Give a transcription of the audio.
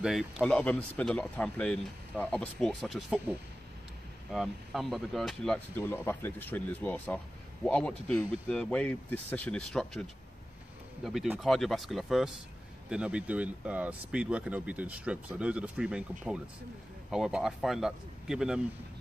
A lot of them spend a lot of time playing other sports such as football. Amber, the girl, she likes to do a lot of athletics training as well. So what I want to do with the way this session is structured, they'll be doing cardiovascular first, then they'll be doing speed work, and they'll be doing strength. So those are the three main components. However, I find that giving them